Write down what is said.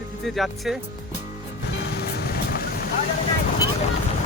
দিতে যাচ্ছে।